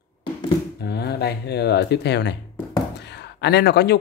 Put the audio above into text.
Đó, đây loại tiếp theo này. Anh em nào có nhu